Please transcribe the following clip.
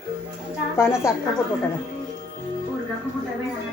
पनस अक्खो photo करा. पोरगा खूप होता वेळ.